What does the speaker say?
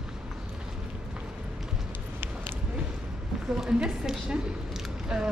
So in this section,